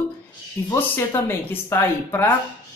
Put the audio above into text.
E você também que está aí para